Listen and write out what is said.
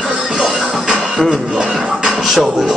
Shoulders.